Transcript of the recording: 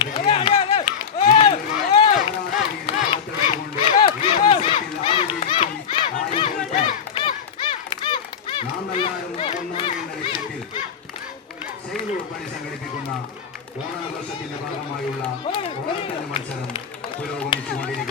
പോരാട്ട വീര്യം പുറത്തെടുത്തുകൊണ്ട് ഈ മത്സരത്തിൽ ആര് ജയിക്കും, ആര് തോൽക്കും, നാം എല്ലാവരും ഒന്നാണ് എന്ന ലക്ഷ്യത്തിൽ സൈവ് പണി സംഘടിപ്പിക്കുന്ന ഓണാഘോഷത്തിന്റെ ഭാഗമായുള്ള ഓണത്തല്ല് മത്സരം പുരോഗമിച്ചുകൊണ്ടിരിക്കുന്നു.